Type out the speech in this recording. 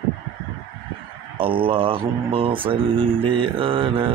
اللهم صل على.